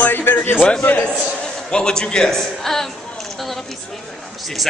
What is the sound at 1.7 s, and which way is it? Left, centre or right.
A man's voice, centre.